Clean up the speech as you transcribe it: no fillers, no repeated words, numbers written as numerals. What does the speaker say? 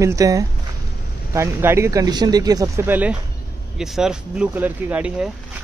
मिलते हैं। गाड़ी की कंडीशन देखिए। सबसे पहले ये Surf blue colour की गाड़ी है।